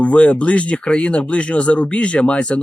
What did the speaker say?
В ближніх країнах ближнього зарубіжжя, мається.